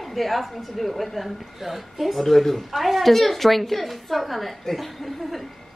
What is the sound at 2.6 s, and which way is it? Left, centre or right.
A man's voice, centre.